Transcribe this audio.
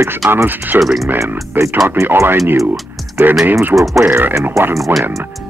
Six honest serving men. They taught me all I knew. Their names were Where and What and When.